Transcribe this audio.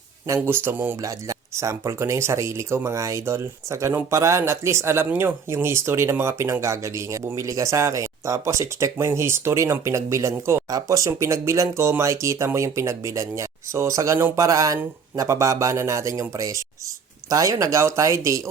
Ng gusto mong bloodline. Sample ko na yung sarili ko, mga idol. Sa ganung paraan, at least alam nyo yung history ng mga pinanggagalingan. Bumili ka sa akin. Tapos, i-check mo yung history ng pinagbilan ko. Tapos, yung pinagbilan ko, makikita mo yung pinagbilan niya. So, sa ganung paraan, napababa na natin yung presyo. Tayo, nag-out tayo day.